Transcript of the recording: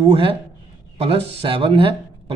2 है, प्लस 7 है,